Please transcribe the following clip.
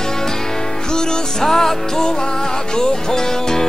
ふるさとはどこ。